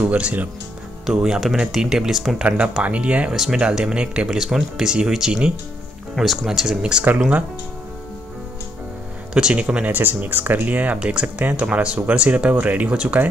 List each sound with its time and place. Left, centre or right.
0.0 s speech: right
1.0 s speech: centre
2.4 s speech: right
4.3 s speech: centre
6.1 s speech: centre
9.3 s speech: right
9.9 s speech: right
12.9 s speech: centre